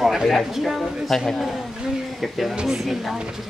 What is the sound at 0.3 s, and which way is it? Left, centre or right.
Speech, centre.